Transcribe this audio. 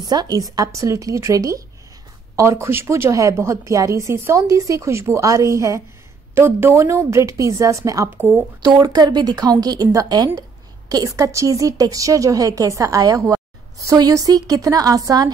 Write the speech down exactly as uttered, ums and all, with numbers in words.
Is absolutely ready और खुशबू जो है बहुत प्यारी सी सौंधी सी खुशबू आ रही है। तो दोनों ब्रेड पिज्जास मैं आपको तोड़कर भी दिखाऊंगी इन the end कि इसका चीजी टेक्सचर जो है कैसा आया हुआ। सो you see कितना आसान।